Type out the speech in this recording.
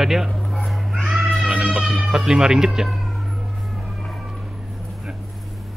Dia unbox ini 45 ringgit ya. Nah.